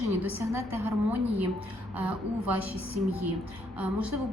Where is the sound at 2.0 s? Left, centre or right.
Centre.